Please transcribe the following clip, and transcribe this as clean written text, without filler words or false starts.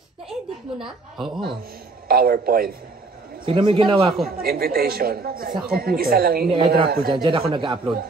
Na-edit mo na? Oo. PowerPoint. Tignan mo yung ginawa ko. Invitation. Sa computer. Isa lang yung Ini-airdrop ko dyan. Dyan ako nag-upload.